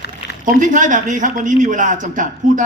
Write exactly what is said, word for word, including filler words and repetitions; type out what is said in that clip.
ผมทิ้งท้ายแบบนี้ครับ วันนี้มีเวลาจำกัดพูดได้